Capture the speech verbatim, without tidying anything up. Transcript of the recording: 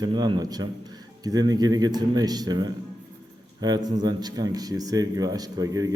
Anlatacağım. Gideni geri getirme işlemi, hayatınızdan çıkan kişiyi sevgi ve aşkla geri